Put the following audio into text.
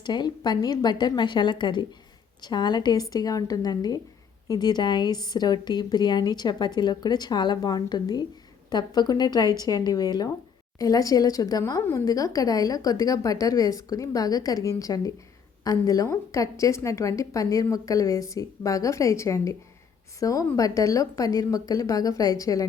Style paneer butter masala curry చాలా టేస్టీగా ఉంటుందండి. ఇది రైస్, రోటీ, బిర్యానీ, చపాతీలో కూడా చాలా బాగుంటుంది. తప్పకుండా ట్రై చేయండి వేలో. ఎలా చేయాలో చూద్దామా? ముందుగా కడాయిలో కొద్దిగా బటర్ వేసుకుని బాగా కరిగించండి. అందులో కట్ చేసినటువంటి పన్నీర్ ముక్కలు వేసి బాగా ఫ్రై చేయండి. సో బటర్లో పన్నీర్ ముక్కలు బాగా ఫ్రై చేయాలండి.